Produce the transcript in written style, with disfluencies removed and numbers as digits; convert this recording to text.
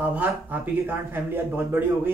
आभार, आप ही के कारण फैमिली आज बहुत बड़ी हो गई।